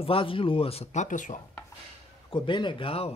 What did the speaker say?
Vaso de louça, tá, pessoal? Ficou bem legal.